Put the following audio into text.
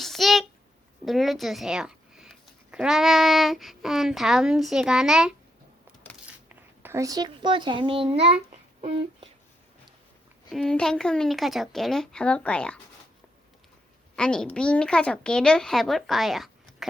씩 눌러주세요. 그러면 다음 시간에 더 쉽고 재미있는 탱크 미니카 접기를 해볼 거예요. 아니, 미니카 접기를 해볼 거예요.